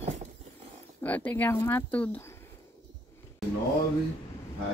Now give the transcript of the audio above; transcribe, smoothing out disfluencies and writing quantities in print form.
Agora tem que arrumar tudo. 9.